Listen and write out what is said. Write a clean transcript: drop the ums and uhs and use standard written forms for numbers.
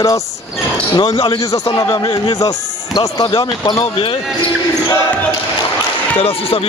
Teraz, no ale nie zastanawiamy, nie zastawiamy panowie. Teraz ustawili.